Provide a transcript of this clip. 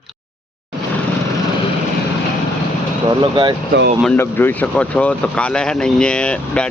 તો hello guys, તો મંડપ જોઈ શકો છો. તો કાલે હે ને અહીંયા.